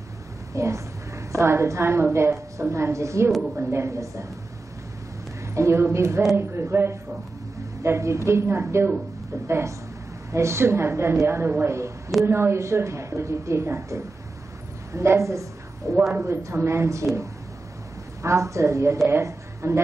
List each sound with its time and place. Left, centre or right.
0.5 s a woman's voice: right
3.3 s a woman's voice: centre
3.5 s a woman's voice: right
5.5 s a woman's voice: right
16.3 s a woman's voice: right